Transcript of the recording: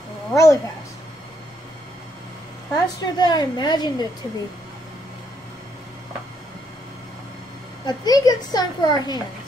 Really fast. Faster than I imagined it to be. I think it's time for our hands.